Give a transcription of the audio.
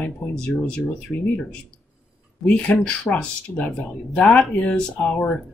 9.003 meters. We can trust that value. That is our